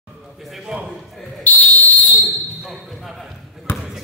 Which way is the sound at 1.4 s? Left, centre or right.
Left.